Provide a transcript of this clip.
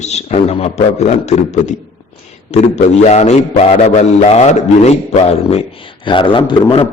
நம்ம அப்பா தான் திருப்பதி. திருப்பதியானை பாடவல்லார் வினை பாருமே. யாரெல்லாம் பெருமான